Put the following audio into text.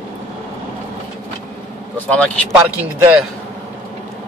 Teraz mamy jakiś parking D.